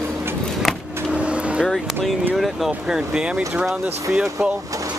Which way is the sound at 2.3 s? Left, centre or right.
Centre.